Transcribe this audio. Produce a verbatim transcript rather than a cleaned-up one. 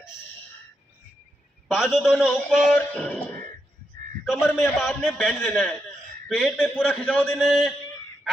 बाजू दोनों ऊपर, कमर में अब आपने बैंड देना है, पेट पे पूरा खिंचाव देना है।